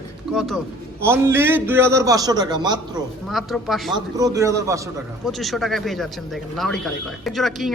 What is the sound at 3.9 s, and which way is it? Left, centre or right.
Speech, centre.